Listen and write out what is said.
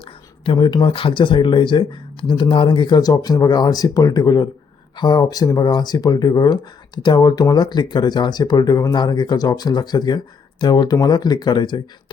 त्यामध्ये तुम्हाला खालच्या साईडला यायचं आहे. त्यानंतर नारंगी कलरचा ऑप्शन बघा, RC particular हा ऑप्शन आहे बघा, RC particular, तर त्यावर तुम्हाला क्लिक करायचं आहे. RC particular नारंगी कलरचा ऑप्शन लक्षात घ्या, त्यावर तुम्हाला क्लिक करायचं आहे.